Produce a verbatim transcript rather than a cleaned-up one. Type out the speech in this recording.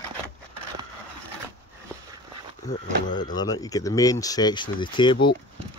Out in a minute. You get the main section of the table.